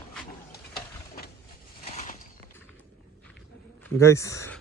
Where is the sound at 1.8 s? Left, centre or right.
Centre.